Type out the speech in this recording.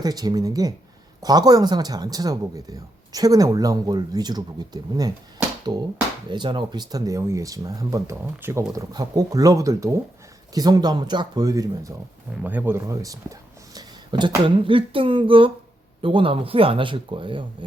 되게 재밌는 게 과거 영상을 잘 안 찾아보게 돼요. 최근에 올라온 걸 위주로 보기 때문에 또 예전하고 비슷한 내용이겠지만 한 번 더 찍어보도록 하고, 글러브들도 기성도 한번 쫙 보여드리면서 한번 해보도록 하겠습니다. 어쨌든 1등급 요건 아마 후회 안 하실 거예요.